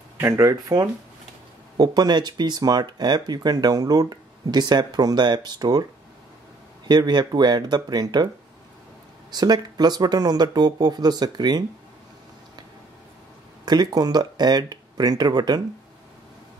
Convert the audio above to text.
Android phone. Open HP Smart app. You can download this app from the App Store. Here we have to add the printer. Select plus button on the top of the screen. Click on the add printer button.